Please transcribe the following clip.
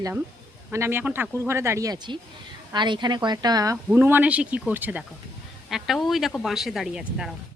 মানে আমি এখন ঠাকুর ঘরে দাঁড়িয়ে আছি, আর এখানে কয়েকটা হনুমান এসে কি করছে দেখো। একটা ওই দেখো বাঁশে দাঁড়িয়ে আছে, দাঁড়াও।